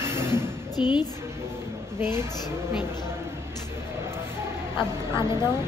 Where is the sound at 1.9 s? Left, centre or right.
Centre.